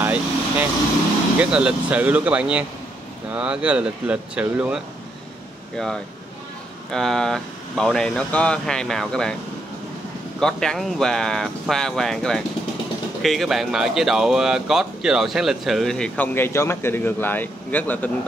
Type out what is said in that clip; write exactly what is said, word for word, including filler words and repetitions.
Lại ha, rất là lịch sự luôn các bạn nha. Đó, rất là lịch lịch sự luôn á. Rồi à, bộ này nó có hai màu các bạn, có trắng và pha vàng các bạn. Khi các bạn mở chế độ code, chế độ sáng lịch sự thì không gây chói mắt rồi đi ngược lại, rất là tinh.